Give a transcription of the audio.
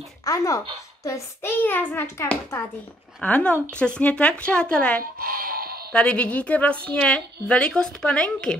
Ano, to je stejná značka jako tady. Ano, přesně tak, přátelé. Tady vidíte vlastně velikost panenky.